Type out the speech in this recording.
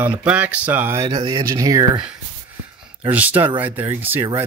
On the back side of the engine here, there's a stud right there. You can see it right